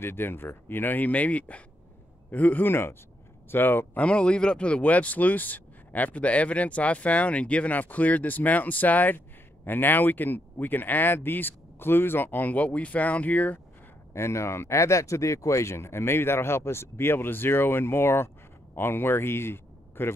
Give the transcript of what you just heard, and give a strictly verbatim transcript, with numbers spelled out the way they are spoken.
To Denver. You know, he maybe, who, who knows? So I'm gonna leave it up to the web sleuths after the evidence I found, and given I've cleared this mountainside, and now we can we can add these clues on, on what we found here and um, add that to the equation, and maybe that'll help us be able to zero in more on where he could have.